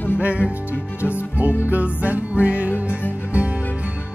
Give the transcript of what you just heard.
The Bears teach us polkas and reels.